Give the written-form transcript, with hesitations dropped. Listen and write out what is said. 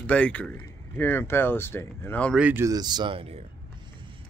Bakery here in Palestine, and I'll read you this sign here.